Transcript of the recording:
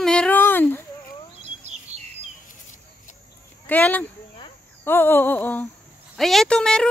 Meron. Kaya lang. Oo. Ay, eto meron.